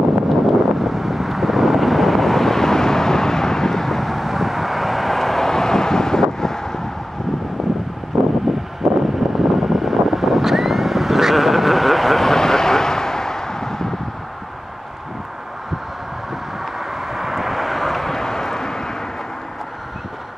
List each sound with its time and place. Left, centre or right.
0.3 s vehicle: centre
8.1 s a sound: centre
8.8 s vehicle: centre
17.0 s vehicle: centre